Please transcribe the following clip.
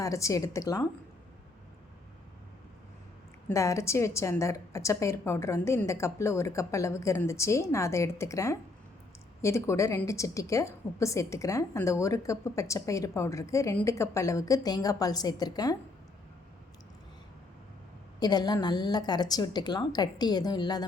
அரைச்சி எடுத்துக்கலாம். இந்த அரைச்சி வச்ச அந்த பச்சைப்பயிறு பவுடர் வந்து இந்த கப்பில் ஒரு கப் அளவுக்கு இருந்துச்சு. நான் அதை எடுத்துக்கிறேன். இது கூட 2 சிட்டிக்கை உப்பு சேர்த்துக்கிறேன். அந்த ஒரு கப்பு பச்சைப்பயிறு பவுடருக்கு 2 கப் அளவுக்கு தேங்காய் பால் சேர்த்துருக்கேன். இதெல்லாம் நல்லா கரைச்சி விட்டுக்கலாம். கட்டி எதுவும் இல்லாத.